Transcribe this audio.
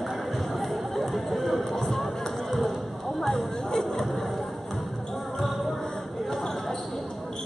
Oh my word.